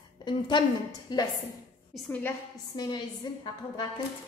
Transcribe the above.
n tamment, lɛsel. Bismillah, yessma inu iɛizzen, ɛeqbeɣ-d ɣakent.